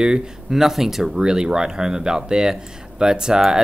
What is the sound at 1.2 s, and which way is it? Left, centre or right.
Speech, right.